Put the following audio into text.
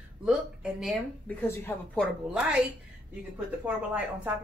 Look, and then because you have a portable light, you can put the portable light on top.